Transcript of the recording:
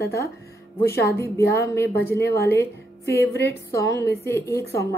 था, वो शादी ब्याह में बजने वाले फेवरेट सॉन्ग में से एक सॉन्ग।